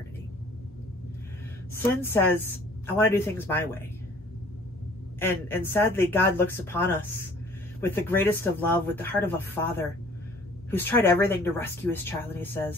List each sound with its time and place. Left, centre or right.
1.8 s speech: centre
5.2 s speech: centre